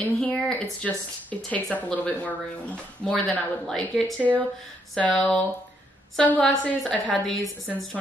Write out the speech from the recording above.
In here, it's just, it takes up a little bit more room, more than I would like it to. So sunglasses, I've had these since